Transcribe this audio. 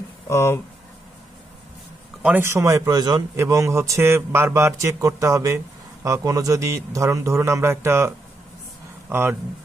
অনেক সময় প্রয়োজন এবং হচ্ছে বারবার চেক করতে হবে। কোনো যদি ধরুন আমরা একটা